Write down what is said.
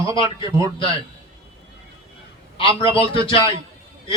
রহমানকে ভোট দেয়। আমরা বলতে চাই।